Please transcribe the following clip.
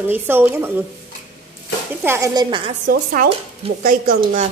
Iso nhé mọi người. Tiếp theo em lên mã số 6, một cây cần.